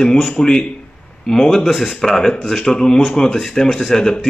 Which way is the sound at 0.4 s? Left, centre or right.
Centre.